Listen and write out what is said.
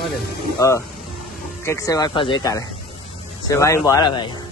Ó, o que que você vai fazer, cara? Você vai embora, velho.